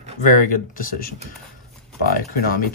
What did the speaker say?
Very good decision by Konami.